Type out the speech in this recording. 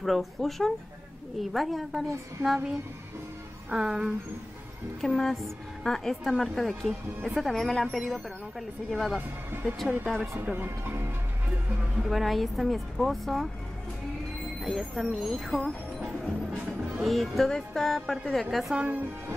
Profusion y varias, varias, Navi. ¿Qué más? Ah, esta marca de aquí. Esta también me la han pedido, pero nunca les he llevado. De hecho, ahorita a ver si pregunto. Y bueno, ahí está mi esposo. Ahí está mi hijo. Y toda esta parte de acá son